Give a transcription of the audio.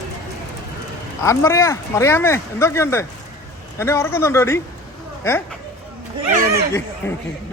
ആൻമറിയ, മറിയാമ്മേ, എന്തൊക്കെയുണ്ട്? എന്നെ ഓർക്കുന്നുണ്ടോ ഡി? എനിക്ക്.